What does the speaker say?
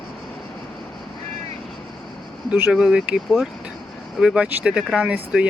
Дуже великий порт. Ви бачите, де крани стоять.